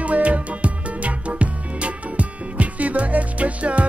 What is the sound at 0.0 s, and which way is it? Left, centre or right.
Music, right.